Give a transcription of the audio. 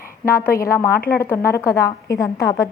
నాతో ఇలా మాట్లాడుతున్నారు కదా, ఇదంతా అబద్ధం.